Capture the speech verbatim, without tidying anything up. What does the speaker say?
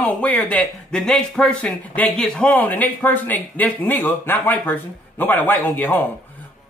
Aware that the next person that gets home, the next person that, this nigga, not white person, nobody white gonna get home.